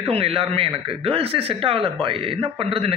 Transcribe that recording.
இருக்கவங்க எல்லாருமே எனக்கு கேர்ள்ஸே செட் ஆகலை பாய், என்ன பண்ணுறது?